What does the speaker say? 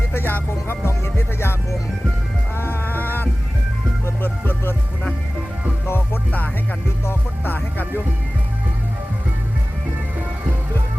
วิทยาคมครับหนองหินวิทยาคม เปิดเปิดเปิดเปิดคุณนะ ต่อคนตาให้กันอยู่ต่อคนตาให้กันอยู่